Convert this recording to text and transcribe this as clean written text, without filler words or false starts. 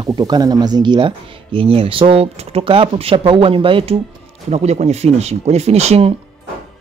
Kutokana na mazingira yenyewe. So kutoka hapo tushapaua nyumba yetu, tunakuja kwenye finishing. Kwenye finishing.